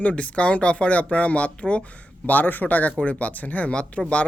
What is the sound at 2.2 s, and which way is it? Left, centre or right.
Speech, left.